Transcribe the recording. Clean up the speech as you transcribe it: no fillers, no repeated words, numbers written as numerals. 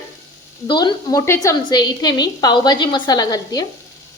2 मोठे चमचे इथे मी पावभाजी मसाला घालते.